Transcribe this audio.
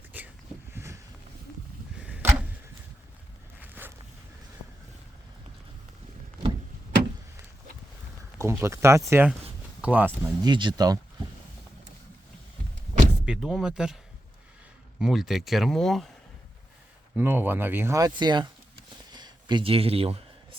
Комплектація класна. Digital спідометр, мультикермо, нова навігація, підігрів.